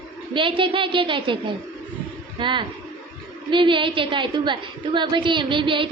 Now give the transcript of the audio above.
બે હાથે ખાય કે એક હાથે ખાય? હા, બે બે હાથે ખાય. તુબા તુબા પછી બે બે હાથે.